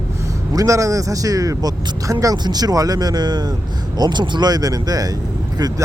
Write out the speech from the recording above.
우리나라는 사실 뭐 한강 둔치로 가려면은 엄청 둘러야 되는데 그.